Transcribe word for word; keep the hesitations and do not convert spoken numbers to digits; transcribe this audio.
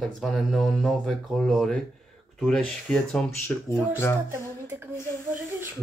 Tak zwane neonowe kolory, które świecą przy ultra. Tatę, bo my tego nie zauważyliśmy.